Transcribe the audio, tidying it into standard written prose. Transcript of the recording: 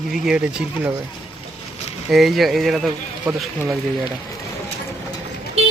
এটা ঝিলমিল হবে। এই জায়গাটা কত সুন্দর লাগছে এই জায়গাটা।